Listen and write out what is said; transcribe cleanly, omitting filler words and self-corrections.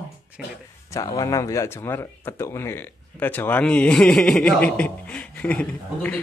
Sing Cak Wan ambek Cak Jemar petuk meneh Tejowangi. Yo. Untuk.